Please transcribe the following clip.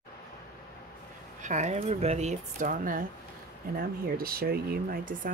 Hi everybody, it's Donna, and I'm here to show you my design.